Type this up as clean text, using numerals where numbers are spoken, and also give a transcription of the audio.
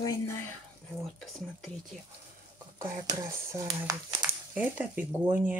Двойная. Вот, посмотрите, какая красавица. Это бегония.